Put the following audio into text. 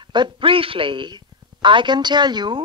But briefly, I can tell you